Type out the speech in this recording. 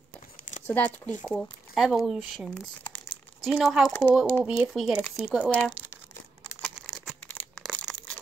So that's pretty cool. Evolutions. Do you know how cool it will be if we get a secret rare?